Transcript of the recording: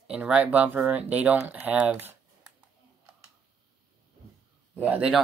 and right bumper, they don't have, yeah, they don't.